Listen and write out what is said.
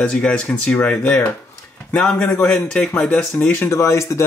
As you guys can see right there. Now I'm going to go ahead and take my destination device. The